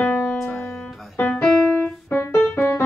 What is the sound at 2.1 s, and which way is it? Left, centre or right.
Keyboard, left.